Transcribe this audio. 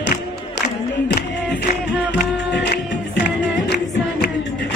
चले जैसे हवाएं सनन सनन।